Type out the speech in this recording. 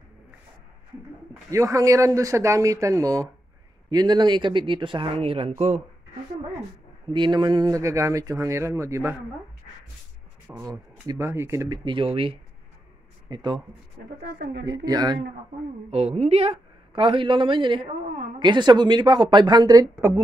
Yung hangiran doon sa damitan mo, yun na lang ikabit dito sa hangiran ko. Nasaan ba yan? Hindi naman nagagamit yung hangiran mo, di ba? Meron ba? Oo, di ba? Yung kinabit ni Joey. Ito. Dapat tatanggalin ko Yan. yung nakakuha. Oh, hindi ah. Kahoy lang naman yan eh. Eh, oo nga. Kaysa sa bumili pa ako, 500. Pag